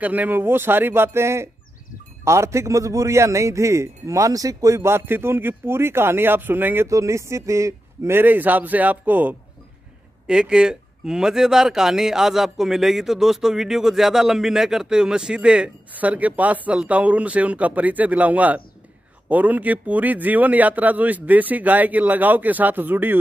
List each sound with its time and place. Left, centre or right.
0.0 s a man's voice: right
4.8 s speech: right
6.9 s a man's voice: right
8.1 s speech: right
10.2 s a man's voice: centre